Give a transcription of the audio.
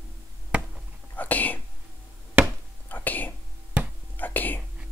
Aquí. Aquí. Aquí.